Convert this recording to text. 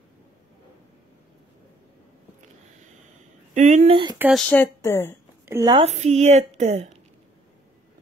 Une cachette. La fillette.